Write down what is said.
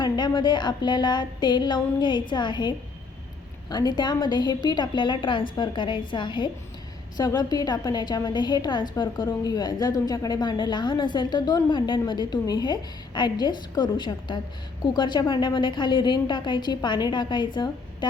भांड्यामध्ये आपल्याला तेल लावून घ्यायचं आहे आणि त्यामध्ये हे पीठ आपल्याला ट्रान्सफर करायचं आहे. सगळं पीठ आपण याच्यामध्ये हे ट्रान्सफर करून घेऊया. जर तुमच्याकडे भांडं लहान असेल तर दोन भांड्यांमध्ये तुम्ही हे ॲडजस्ट करू शकतात. कुकरच्या भांड्यामध्ये खाली रिंग टाकायची, पाणी टाकायचं. त्या